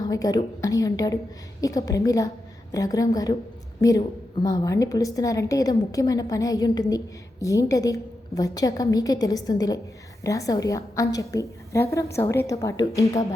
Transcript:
మావయ్య గారు అని అంటాడు. ఇక ప్రమీల, రఘురామ్ గారు మీరు మా వాడిని పిలుస్తున్నారంటే ఏదో ముఖ్యమైన పని అయ్యుంటుంది, ఏంటది వచ్చాక మీకే తెలుస్తుందిలే, రా శౌర్య అని చెప్పి రఘురామ్ శౌర్యతో పాటు ఇంకా.